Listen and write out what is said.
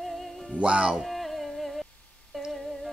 Wow.